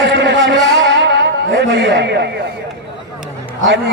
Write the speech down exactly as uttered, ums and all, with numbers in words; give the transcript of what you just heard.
मुकाबला है भैया आज।